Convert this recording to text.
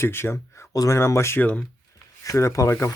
Çekeceğim. O zaman hemen başlayalım. Şöyle paragraf.